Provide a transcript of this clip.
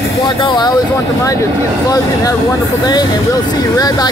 Before I go, I always want to remind you to keep the slogan, have a wonderful day, and we'll see you right back.